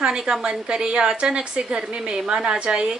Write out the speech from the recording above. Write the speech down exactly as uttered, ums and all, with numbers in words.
खाने का मन करे या अचानक से घर में मेहमान आ जाए।